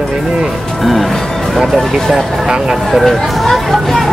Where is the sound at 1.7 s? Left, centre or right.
Centre.